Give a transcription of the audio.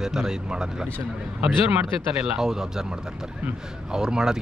ಥರ ಇದು ಮಾಡೋದಿಲ್ಲ. ಅಬ್ಸರ್ವ್ ಮಾಡ್ತಿರ್ತಾರೆ ಎಲ್ಲ. ಹೌದು, ಅಬ್ಸರ್ವ್ ಮಾಡ್ತಾ ಇರ್ತಾರೆ. ಅವ್ರು ಮಾಡೋದು.